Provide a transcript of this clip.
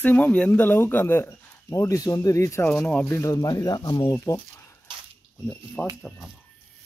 Maximum எந்த அளவுக்கு அந்த நோட்டீஸ் வந்து ரீச் ஆகணும் அப்படின்றது மாதிரி தான் நம்ம வைப்போம். கொஞ்சம் ஃபாஸ்ட்டாக பார்ப்போம்.